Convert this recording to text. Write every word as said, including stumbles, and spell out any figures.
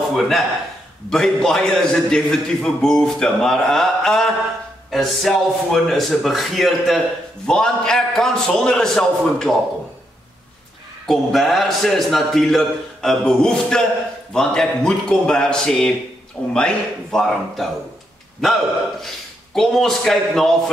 Selfoon, né? By baie is dit definitief 'n behoefte, maar uh uh 'n selfoon is 'n begeerte, want ek kan sonder 'n selfoon klaarkom. Komberse is natuurlik 'n behoefte, want ek moet komberse hê om my warm te hou. Nou, kom ons kyk na.